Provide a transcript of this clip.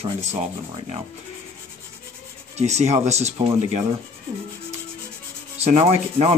Trying to solve them right now. Do you see how this is pulling together? Mm-hmm. So now I'm